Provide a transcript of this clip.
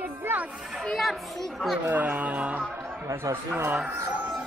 需要奇怪。对啊，来小心哦。